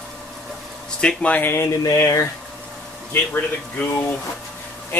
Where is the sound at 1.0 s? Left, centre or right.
Left.